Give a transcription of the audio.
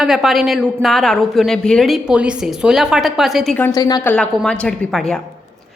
વેપારીને લૂંટનાર આરોપીઓને ભીલડી પોલીસે સોયલા ફાટક પાસેથી ગણતરીના કલાકોમાં ઝડપી પાડ્યા.